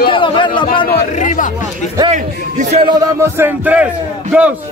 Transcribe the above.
Quiero ver la mano arriba. ¡Ey! Y se lo damos en 3, 2.